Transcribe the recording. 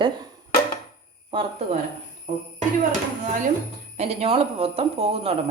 വറുത്ത് കോരാം. ഒത്തിരി വറുക്കുന്നാലും അതിന്റെ ഞോളപ്പ് മൊത്തം പോകുന്നോടം.